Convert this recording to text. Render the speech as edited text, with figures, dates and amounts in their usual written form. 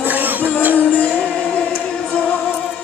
Believer.